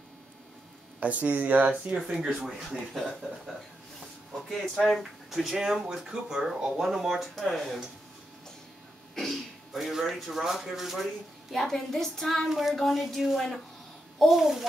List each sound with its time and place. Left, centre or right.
0.9 s speech: right
2.0 s speech: centre
4.5 s speech: centre
5.3 s speech: centre
9.1 s speech: centre
11.5 s speech: centre